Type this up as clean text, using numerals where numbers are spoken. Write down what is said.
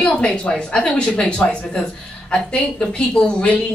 We gonna play twice. I think we should play twice because I think the people really